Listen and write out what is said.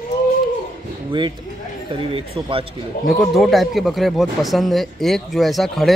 Wait करीब 105 kilo. मेरे को दो टाइप के बकरे बहुत पसंद है, एक जो ऐसा खड़े।